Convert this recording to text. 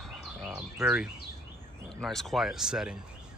Very nice, quiet setting.